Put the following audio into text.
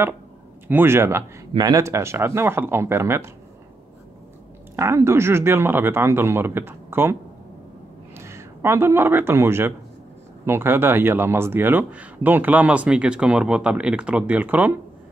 موجبه. معنات اش؟ عندنا واحد ال ampèremètre عنده جوج ديال المرابط، عنده المربط COM وعنده المربط الموجب. Donc هذا هي la masse ديالو. Donc la masse ملي كتكون مربوطة بالالكترود ديال كروم.